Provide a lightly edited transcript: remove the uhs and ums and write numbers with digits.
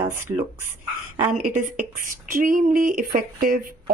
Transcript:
Looks, and it is extremely effective.